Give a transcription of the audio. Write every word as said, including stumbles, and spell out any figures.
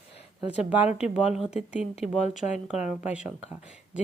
তাহলে হচ্ছে বারোটি বল হতে তিনটি বল চয়ন করার উপায় সংখ্যা। যে।